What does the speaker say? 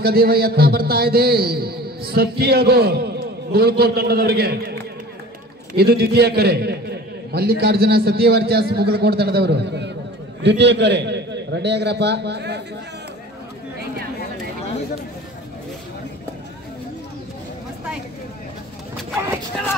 ಕದಿಯುವ ಯತ್ನ ಬರ್ತಾ ಇದೆ. ಸತ್ತಿ ಹಾಗೂ ಮುಗಳಖೋಡ ತಂಡದವರಿಗೆ ಇದು ದ್ವಿತೀಯ ಕರೆ. ಮಲ್ಲಿಕಾರ್ಜುನ ಸತಿ ವರ್ಚಸ್ ಮುಗಳಖೋಡ ತಂಡದವರು ದ್ವಿತೀಯ ಕರೆ. ರೆಡಿ ಆಗ್ರಪ್ಪ.